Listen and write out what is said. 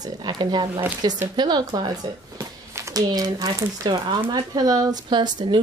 I can have like just a pillow closet, and I can store all my pillows plus the new